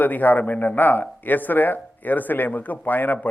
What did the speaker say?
அதிகாரம் என்னன்னா, எஸ்ரா எருசலேமுக்கு.